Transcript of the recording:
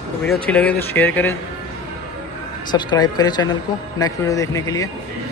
तो वीडियो अच्छी लगे तो शेयर करें, सब्सक्राइब करें चैनल को नेक्स्ट वीडियो देखने के लिए।